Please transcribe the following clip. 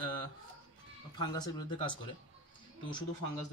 ফাঙ্গাসের বিরুদ্ধে কাজ করে। তো শুধু ফাঙ্গাস।